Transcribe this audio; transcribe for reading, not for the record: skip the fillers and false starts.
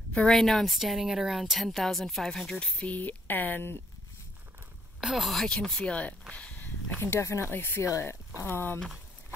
But right now I'm standing at around 10,500 feet and oh, I can feel it. I can definitely feel it.